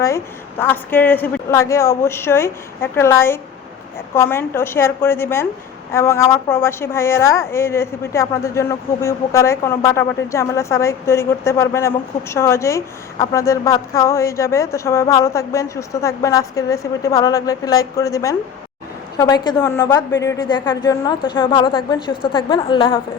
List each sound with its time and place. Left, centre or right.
0.6 s a woman's voice: centre